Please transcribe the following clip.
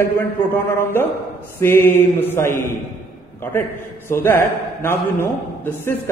and proton are on the same side. Got it? So that now you know the cis.